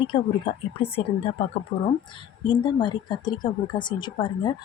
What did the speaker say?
கத்திரிக்காய் ஊறுகாய் எப்படி செய்கிறதுன்னு தான் பார்க்க போகிறோம். இந்த மாதிரி கத்திரிக்காய் ஊறுகாய் செஞ்சு பாருங்கள்.